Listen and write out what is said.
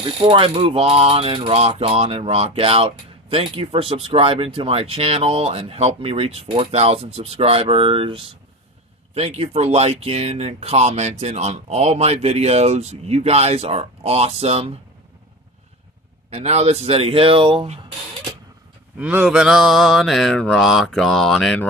Before I move on and rock on and rock out, thank you for subscribing to my channel and help me reach 4,000 subscribers. Thank you for liking and commenting on all my videos. You guys are awesome. And now this is Eddie Hill, moving on and rock on and